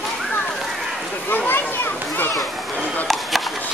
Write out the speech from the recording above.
It's a good one. You got the special.